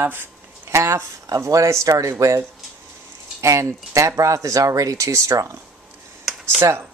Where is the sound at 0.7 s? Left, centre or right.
Right.